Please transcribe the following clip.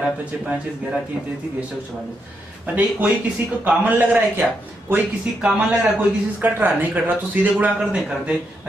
11 5 35, 11 3 33, 11 44। मतलब ये कोई किसी को कॉमन लग रहा है क्या? कोई किसी कॉमन लग रहा है? कोई किसी से कट रहा है? नहीं कट रहा, तो सीधे गुणा कर दें, कर दे।